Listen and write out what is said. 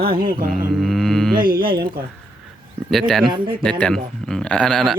เฮียก็ ยายหยังก่อน ยายแตน ยายแตน อันนั้น